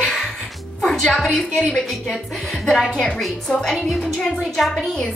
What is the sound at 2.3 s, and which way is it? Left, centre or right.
Speech, centre.